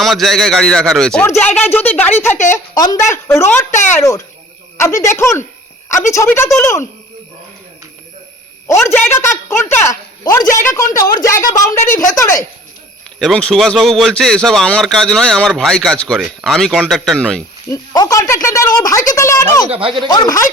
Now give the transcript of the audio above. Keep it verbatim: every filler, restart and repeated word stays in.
আমার জায়গায় গাড়ি রাখা রয়েছে। ওর জায়গায় যদি গাড়ি থাকে, on the road tyre ওর। আপনি দেখুন, আপনি ছবিটা তুলুন। ওর জায়গা কা- কোনটা? ওর জায়গা কোনটা? ওর জায়গা বাউন্ডারির ভেতরে। এবং সুভাষবাবু বলছে এসব আমার কাজ নয়, আমার ভাই কাজ করে, আমি কন্ট্রাক্টর নই। ও কন্ট্রাক্টর, ওর ভাইকে তাহলে আনুক। ভাইকে ডেকে ওর ভাই।